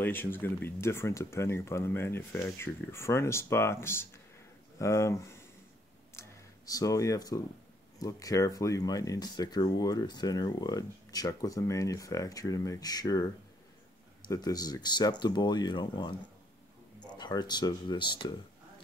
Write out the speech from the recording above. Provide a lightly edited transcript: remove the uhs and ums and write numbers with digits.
Is going to be different depending upon the manufacturer of your furnace box. So you have to look carefully. You might need thicker wood or thinner wood. Check with the manufacturer to make sure that this is acceptable. You don't want parts of this to